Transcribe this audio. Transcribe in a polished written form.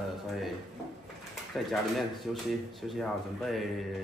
所以在家里面休息休息好，准备。